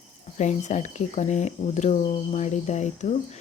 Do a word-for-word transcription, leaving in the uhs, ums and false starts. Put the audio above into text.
Friends, ಅಡಿಕೆ ಕೊನೆ ಉದುರು ಮಾಡಿದ್ದಾಯಿತು.